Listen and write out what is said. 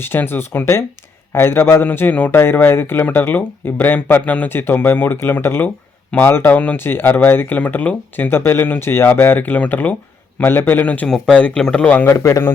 Distance చూసుకుంటే హైదరాబాద్ నుంచి 125 కిలోమీటర్లు, ఇబ్రహీంపట్నం నుంచి 93 కిలోమీటర్లు, మాల్ టౌన్ నుంచి 65 కిలోమీటర్లు, చింతపల్లి నుంచి 56 కిలోమీటర్లు, మల్లెపల్లి నుంచి 35 కిలోమీటర్లు, అంగడిపేట నుంచి.